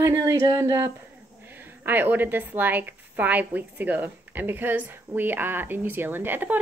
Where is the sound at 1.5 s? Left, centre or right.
Right.